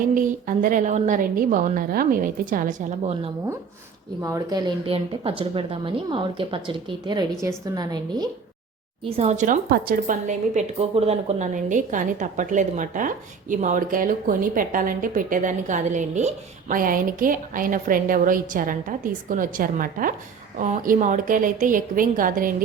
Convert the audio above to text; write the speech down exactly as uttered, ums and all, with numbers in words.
అండి, అందరు ఎలా ఉన్నారండి? బాగున్నారా? మేమైతే చాలా చాలా బాగున్నాము. ఈ మామిడికాయలు ఏంటి అంటే పచ్చడి పెడదామని మామిడికాయ పచ్చడికి అయితే రెడీ చేస్తున్నానండి. ఈ సంవత్సరం పచ్చడి పనులేమీ పెట్టుకోకూడదు అనుకున్నానండి, కానీ తప్పట్లేదు మాట. ఈ మామిడికాయలు కొని పెట్టాలంటే పెట్టేదాన్ని కాదులేండి. మా ఆయనకి ఆయన ఫ్రెండ్ ఎవరో ఇచ్చారంట, తీసుకుని వచ్చారన్నమాట. ఈ మామిడికాయలు అయితే ఎక్కువేం కాదులేండి.